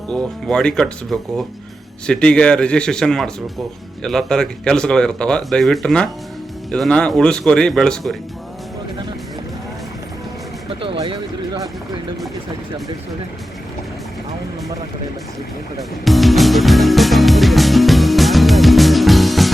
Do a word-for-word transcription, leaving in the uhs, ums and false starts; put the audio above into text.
Body ಕಟ್ಟಿಸ್ಬೇಕು, ಸಿಟಿಗೆ registration ಮಾಡಿಸ್ಬೇಕು, ಎಲ್ಲ ಥರ ಕೆಲಸಗಳು ಇರ್ತಾವೆ. ದಯವಿಟ್ಟನ ಇದನ್ನು ಉಳಿಸ್ಕೋರಿ, ಬೆಳೆಸ್ಕೋರಿ. ಮತ್ತು ವಯ ಇದ್ರು ಇರೋ ಹಾಕಬೇಕು N W K S R T C updates. ಅವ್ನ ನಂಬರ್ ನನ್ನ ಕಡೆ ಇಲ್ಲ, ನಿನ್ನ ಕಡೆ.